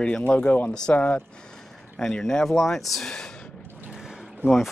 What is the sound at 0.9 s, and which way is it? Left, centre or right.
Speech, left.